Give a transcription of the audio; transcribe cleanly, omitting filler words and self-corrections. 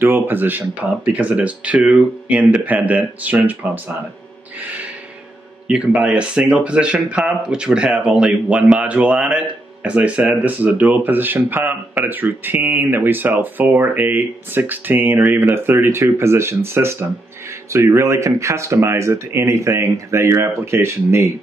Dual position pump because it has two independent syringe pumps on it. You can buy a single position pump, which would have only one module on it. As I said, this is a dual position pump, but it's routine that we sell 4, 8, 16, or even a 32 position system. So you really can customize it to anything that your application needs.